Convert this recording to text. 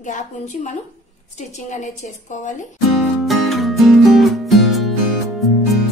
Gap ఉంచి మనం stitching అనేది చేసుకోవాలి.